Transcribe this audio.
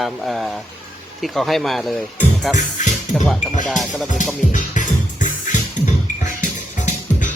ม ที่เขาให้มาเลยนะครับ จังหวะธรรมดาก็ระเบิดก็มี